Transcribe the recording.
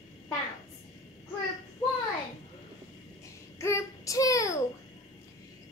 Bounce. Group 1. Group 2.